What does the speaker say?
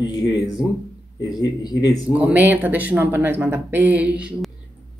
Gerezinho. Gerezinho. Comenta, deixa o nome pra nós mandar beijo.